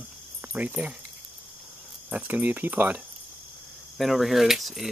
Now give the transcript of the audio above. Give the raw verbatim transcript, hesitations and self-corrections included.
Right there. That's gonna be a pea pod. Then over here, this is